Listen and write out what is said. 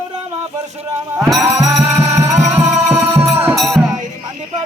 రామ పరశురామ. ఇది మంది.